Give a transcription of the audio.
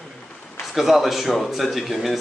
Сказали, що це тільки